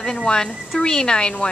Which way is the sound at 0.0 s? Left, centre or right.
Centre.